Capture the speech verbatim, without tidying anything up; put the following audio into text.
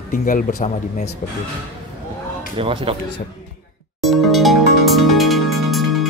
Tinggal bersama di mes seperti itu. Terima kasih, dok. Siap.